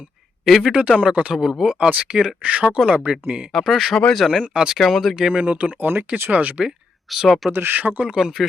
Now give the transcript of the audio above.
এই ভিডিওতে আমরা কথা বলবো আজকের সকল আপডেট নিয়ে। আপনারা সবাই জানেন আজকে আমাদের গেমে নতুন অনেক কিছু আসবে, সো আপনাদের সকল কনফিউশন।